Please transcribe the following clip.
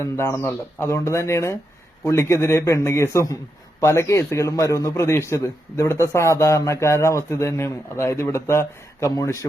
എന്താണെന്നുള്ളത്. അതുകൊണ്ട് തന്നെയാണ് പുള്ളിക്കെതിരെ പെണ്ണ് കേസും പല കേസുകളും വരുമെന്ന് പ്രതീക്ഷിച്ചത്. ഇതിവിടുത്തെ സാധാരണക്കാരുടെ അവസ്ഥ തന്നെയാണ്. അതായത് ഇവിടുത്തെ കമ്മ്യൂണിസ്റ്റ്.